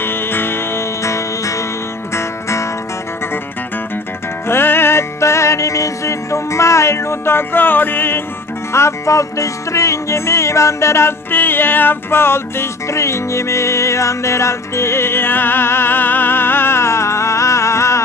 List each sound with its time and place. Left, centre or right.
0.0 s music: left
4.5 s music: left
8.7 s music: left